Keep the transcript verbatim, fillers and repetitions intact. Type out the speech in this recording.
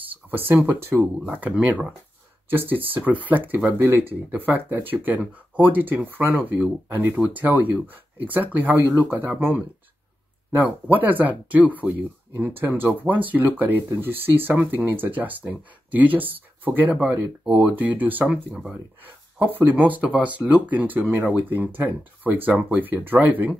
Of a simple tool like a mirror, just its reflective ability, the fact that you can hold it in front of you and it will tell you exactly how you look at that moment. Now, what does that do for you in terms of once you look at it and you see something needs adjusting, do you just forget about it or do you do something about it? Hopefully, most of us look into a mirror with intent. For example, if you're driving,